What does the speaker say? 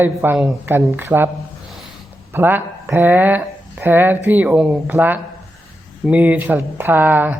ฟังกันครับ พระแท้แท้ที่องค์พระ มีศรัทธา